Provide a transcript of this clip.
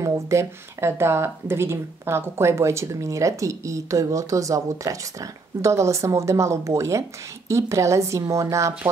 Ovde da vidim onako koje boje će dominirati i to je bilo to za ovu treću stranu. Dodala sam ovde malo boje i prelazimo na